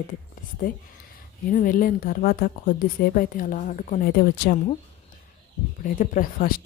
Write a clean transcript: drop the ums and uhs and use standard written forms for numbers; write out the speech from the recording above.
తెప్పిస్తే నేను వెళ్ళిన తర్వాత కొద్దిసేపు అయితే అలా ఆడుకొని అయితే వచ్చాము. ఇప్పుడైతే ఫస్ట్.